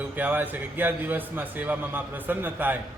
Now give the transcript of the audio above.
એવું કહેવાય છે કે 11 દિવસમાં સેવામાં માં પ્રસન્ન થાય.